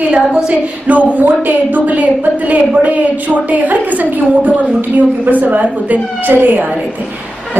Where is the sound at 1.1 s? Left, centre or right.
Right.